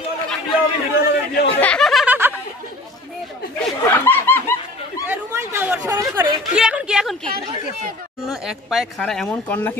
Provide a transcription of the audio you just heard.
কি এখন কি এখন কি? এক পায়ে খাড়া এমন কন্যা।